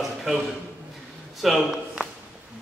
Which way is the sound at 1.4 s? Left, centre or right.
Centre.